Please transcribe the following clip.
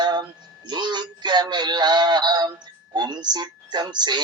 ஏக்கமெல்லாம் உம் சித்தம்.